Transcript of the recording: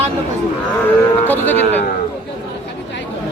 কত দিয়ে কিনলেন?